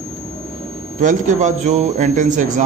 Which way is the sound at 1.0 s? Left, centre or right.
Right.